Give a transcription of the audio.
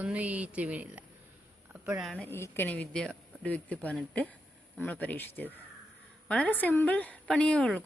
ഒന്നും ഈച്ച വീണില്ല. അപ്പോഴാണ് ഈ കെണിവിദ്യ ഒരു വ്യക്തി പറഞ്ഞിട്ട് നമ്മൾ പരീക്ഷിച്ചത്. വളരെ സിമ്പിൾ പണിയേ ഉള്ളൂ.